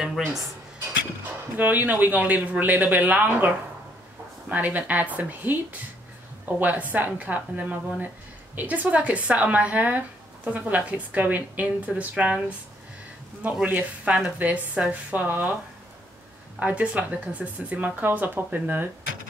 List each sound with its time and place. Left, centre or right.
0.0 s speech: centre
1.6 s speech: right
16.5 s speech: centre